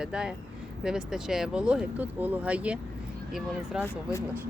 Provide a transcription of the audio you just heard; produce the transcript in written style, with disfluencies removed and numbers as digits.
Виглядає, не вистачає вологи, тут волога є, і воно зразу видно, що.